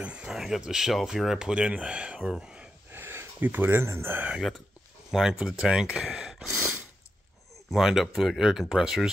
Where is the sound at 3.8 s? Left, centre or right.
Right.